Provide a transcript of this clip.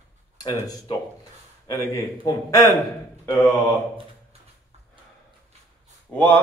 And then stop. And again, boom. And 1.